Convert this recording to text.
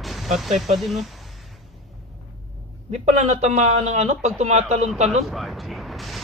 Patay pa din, no. Di pala natamaan ng ano pag tumatalon-talon.